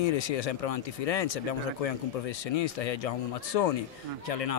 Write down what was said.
Sì, è sempre avanti Firenze, abbiamo tra cui anche un professionista che è Giacomo Mazzoni, che ha allenato.